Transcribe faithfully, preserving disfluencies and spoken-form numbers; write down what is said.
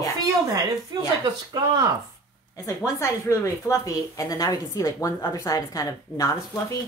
Yeah. Feel that. It feels Yeah. like a scarf. It's like one side is really, really fluffy, and then now you can see like one other side is kind of not as fluffy.